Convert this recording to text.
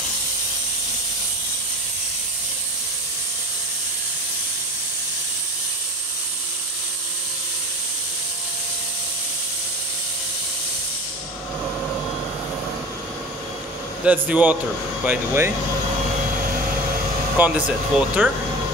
That's the water, by the way. Condensate water.